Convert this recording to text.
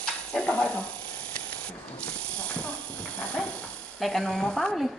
Like a normal family.